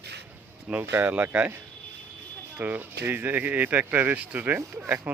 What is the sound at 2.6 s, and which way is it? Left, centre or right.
Speech, right.